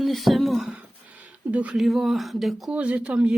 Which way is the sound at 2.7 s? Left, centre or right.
Centre.